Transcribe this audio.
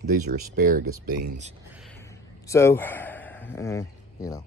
These are asparagus beans. So, you know,